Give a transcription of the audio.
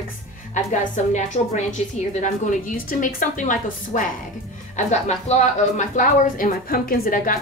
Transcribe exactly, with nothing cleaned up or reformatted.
I've got some natural branches here that I'm going to use to make something like a swag. I've got my, flower, uh, my flowers and my pumpkins that I got.